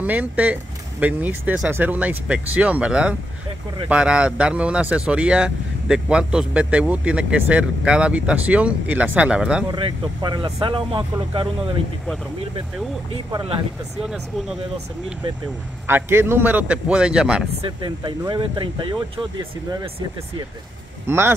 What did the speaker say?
Veniste a hacer una inspección, ¿verdad? Es correcto. Para darme una asesoría de cuántos BTU tiene que ser cada habitación y la sala, ¿verdad? Correcto. Para la sala vamos a colocar uno de 24.000 BTU y para las habitaciones uno de 12.000 BTU. ¿A qué número te pueden llamar? 7938-1977. Más.